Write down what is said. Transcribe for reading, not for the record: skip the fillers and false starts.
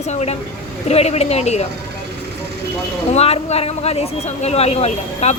சுவாமியிடம் திருவடி பிடிந்து வேண்டுகிறோம். ஓம் ஆறுமுக அரங்கமகா தேசிக சுவாமிகள் வாழ்க வாழ்க.